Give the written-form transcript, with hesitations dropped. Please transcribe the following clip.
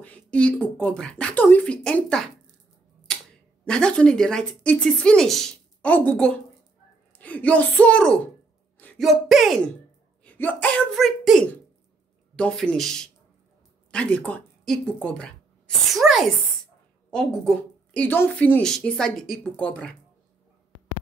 Ikpu cobra. That one if you enter, na that one they write, it is finished. Ogugo. Your sorrow, your pain, your everything don finish. That they call Ikpu cobra. Stress, ogugo. E don finish inside the Ikpu cobra.